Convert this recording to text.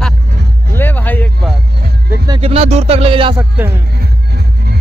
ले भाई एक बार देखते हैं कितना दूर तक लेके जा सकते हैं।